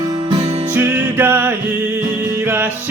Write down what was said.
주가 일하시.